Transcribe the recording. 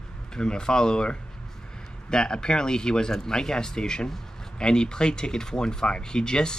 From a follower that apparently he was at my gas station and he played ticket 4 and 5. He just